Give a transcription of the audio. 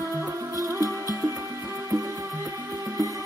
(no speech)